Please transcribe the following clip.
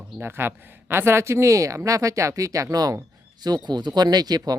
นะครับอาสำหรับคลิปนี้อำลาพระจากพี่จากน้อง สู่ขู่ทุกคนในคลิปของ